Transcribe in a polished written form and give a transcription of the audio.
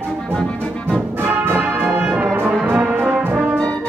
(no speech)